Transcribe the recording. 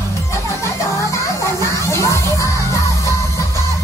冗談じゃない。